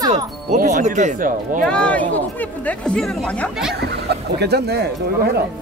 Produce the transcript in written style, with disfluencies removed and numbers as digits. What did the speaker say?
원피스 느낌. 야, 이거 너무 예쁜데? 다시 해야 되는 거 아니야? 어, 괜찮네. 너 이거 해라.